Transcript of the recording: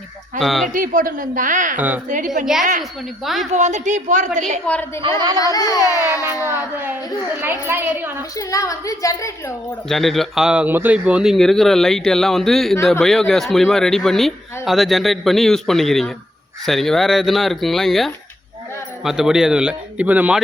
அதுக்கு டீ போட்டுன்னு இருந்தான், ரெடி பண்ணி. கேஸ் யூஸ் பண்ணிப்போம். இப்போ வந்து டீ போறது இல்லை. போறது இல்லை. அதனால வந்து நாங்கள் அது லைட்லாம் எரியும். மிஷின்லாம் வந்து ஜென்ரேட்டர்ல ஓடும். ஜென்ரேட்டர். மொத்தம் இப்போ வந்து இங்கே இருக்கிற லைட் எல்லாம் வந்து இந்த பயோகேஸ் மூலிமா ரெடி பண்ணி அதை ஜென்ரேட் பண்ணி யூஸ் பண்ணிக்கிறீங்க. சரிங்க. வேறு எதுனா இருக்குங்களா இங்கே? மற்றபடி எதுவும் இல்லை. இப்போ இந்த மாடி.